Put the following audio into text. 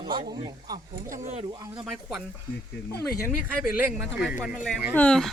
ผมจะเงยดูเอาทำไมควัน ไม่เห็นมีใครไปเร่งมันทำไมควันมันแรงวะ เออ